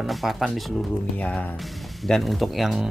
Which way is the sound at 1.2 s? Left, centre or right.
Left.